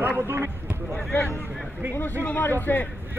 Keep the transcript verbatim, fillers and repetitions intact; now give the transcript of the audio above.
Bravo, Dumi! unu și unu, Mariuse!